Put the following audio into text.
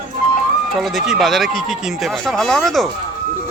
চলো দেখি বাজারে কি কি কিনতে পারি। ভালো হবে তো?